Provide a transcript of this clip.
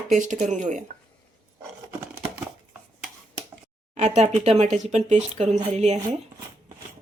Paste करून घेऊया. आता आपली टमाट्याची पण पेस्ट करून झालेली आहे.